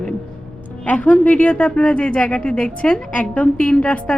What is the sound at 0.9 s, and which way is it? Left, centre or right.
Speech, left.